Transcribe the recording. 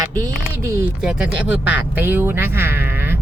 ดีดีเจอกันที่อำเภอป่าติ้วนะคะ